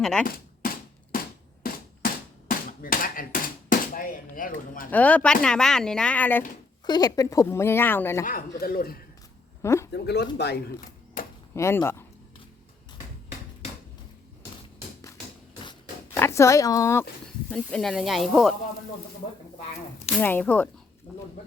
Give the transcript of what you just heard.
หาได้ มีปัดอันใบอันนี้หล่นลงมา เออ ปัดหน้าบ้านนี่นะ อะไร คือเห็ดเป็นผุ่มมันยาวๆหน่อยนะ มาผมก็จะหล่น ฮะ แต่มันก็หล่นใบ แม่นบ่ ตัดสอยออก มันเป็นอะไรใหญ่โพด มันหล่นมันก็เบิดมันก็บางเลย ใหญ่โพด มันหล่นเบิด